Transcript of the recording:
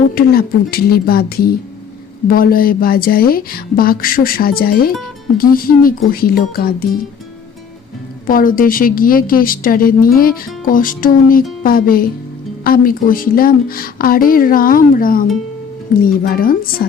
পোটলা পুঁটলি বাঁধি, বলয়ে বাজায়ে বাক্স সাজায়ে গৃহিণী কহিল কাঁদি। পরদেশে গিয়ে কেষ্টারে নিয়ে কষ্ট অনেক পাবে। আমি কহিলাম, আরে রাম রাম, নিবারণ।